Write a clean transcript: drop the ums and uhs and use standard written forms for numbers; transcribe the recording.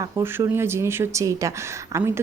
আকর্ষণীয় জিনিস হচ্ছে এইটা। আমি তো।